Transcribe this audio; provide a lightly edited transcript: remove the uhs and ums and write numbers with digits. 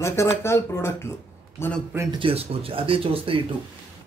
రకరకాల ప్రోడక్ట్లు మనం ప్రింట్ చేసుకోవచ్చు. అదే చూస్తే ఇటు.